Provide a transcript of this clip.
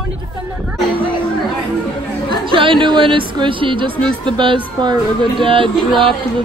Trying to win a squishy, just missed the best part where the dad dropped the